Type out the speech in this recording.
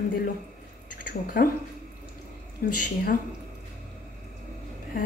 ندير له تشكتشوكه نمشيها.